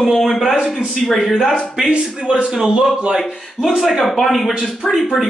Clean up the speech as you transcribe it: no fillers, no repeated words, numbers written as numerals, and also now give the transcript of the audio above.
Moment, but as you can see right here, that's basically what it's going to look like. Looks like a bunny, which is pretty, pretty